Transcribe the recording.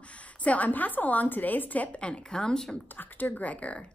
So I'm passing along today's tip, and it comes from Dr. Greger.